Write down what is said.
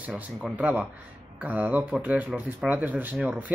Se las encontraba cada dos por tres los disparates del señor Rufián.